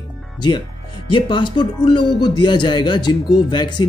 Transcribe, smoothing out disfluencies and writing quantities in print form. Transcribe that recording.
जी हाँ, ये पासपोर्ट उन लोगों को दिया जाएगा जिनको वैक्सीन।